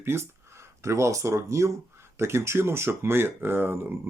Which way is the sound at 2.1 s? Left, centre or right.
Right.